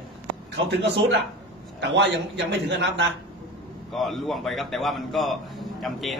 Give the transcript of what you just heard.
เขาถึงกับซุดอะแต่ว่ายังไม่ถึงกับนับนะ ก็ล่วงไปครับแต่ว่ามันก็จำเจ